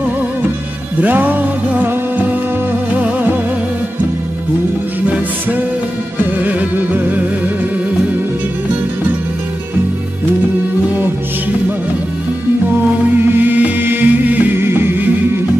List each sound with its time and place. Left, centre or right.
1.0 s music: right
5.0 s music: centre
13.4 s music: right